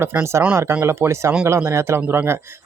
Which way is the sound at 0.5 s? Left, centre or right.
Right.